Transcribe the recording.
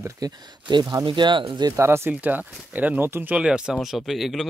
তো এই ভামিকা যে তারাসিলটা, এটা নতুন চলে আসছে আমার শপে। এগুলো।